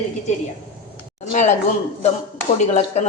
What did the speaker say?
ഇതിലേക്ക് ചെരിയാം. മിളകും ഇതും പൊടികളൊക്കെ.